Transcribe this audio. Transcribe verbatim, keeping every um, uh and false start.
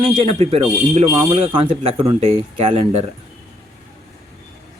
నుంచి అయినా ప్రిపేర్ అవ్వు. ఇందులో మామూలుగా కాన్సెప్ట్లు ఎక్కడ ఉంటాయి? క్యాలెండర్.